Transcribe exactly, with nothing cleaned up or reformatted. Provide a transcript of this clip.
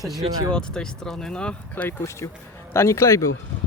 Świeciło od tej strony, no, klej puścił. Tani klej był.